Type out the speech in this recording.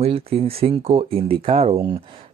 2005 indicaron.